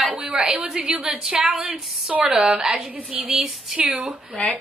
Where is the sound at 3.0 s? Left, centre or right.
Right.